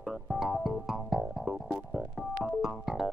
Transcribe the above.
(no speech)